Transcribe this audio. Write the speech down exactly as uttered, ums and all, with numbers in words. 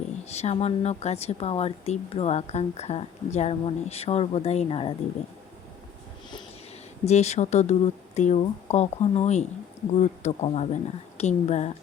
সামান্য কাছে পাওয়ার তীব্র আকাঙ্ক্ষা যার মনে সর্বদাই নাড়া দিবে, যে শত দূরত্বেও কখনোই গুরুত্ব কমাবে না কিংবা।